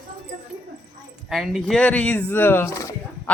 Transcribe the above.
And here is.